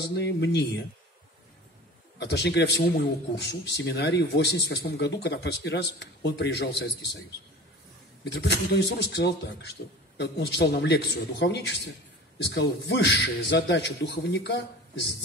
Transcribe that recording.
Мне, а точнее говоря, всему моему курсу в семинарии в 1988 году, когда последний раз он приезжал в Советский Союз. Митрополит Антоний Сурожский сказал так, что он читал нам лекцию о духовничестве и сказал, высшая задача духовника –